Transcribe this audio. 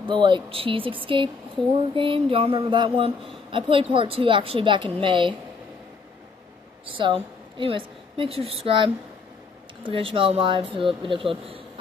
The, like, Cheese Escape horror game. Do y'all remember that one? I played part 2 actually back in May. So, anyways, make sure to subscribe. Notification bell my video upload.